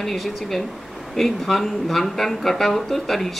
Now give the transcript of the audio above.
এসেছিলেন, এই ধান টান কাটা হতো, তার।